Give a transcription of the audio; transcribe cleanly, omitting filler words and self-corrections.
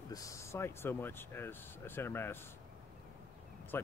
The sight so much as a center mass sight.